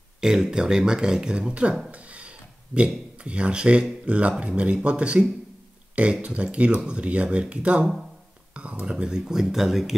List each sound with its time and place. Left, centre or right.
0.2 s speech: centre
6.2 s speech: centre
8.8 s speech: centre